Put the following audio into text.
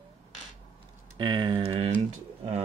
And